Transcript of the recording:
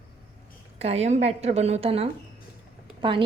कायम बॅटर बनवताना पाणी.